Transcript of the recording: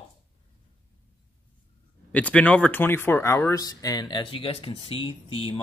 It's been over 24 hours, and as you guys can see, the